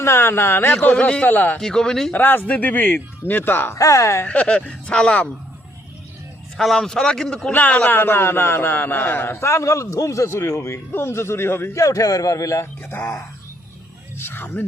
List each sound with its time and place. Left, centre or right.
0.0 s a man's voice: left
0.7 s speech: left
1.3 s speech: left
1.5 s a man's voice: centre
2.1 s speech: left
3.7 s a man's voice: left
4.3 s speech: left
6.7 s a man's voice: centre
7.5 s speech: left
7.9 s a man's voice: left
9.4 s a man's voice: left
10.9 s a man's voice: left
11.7 s a man's voice: left
14.2 s a sound: left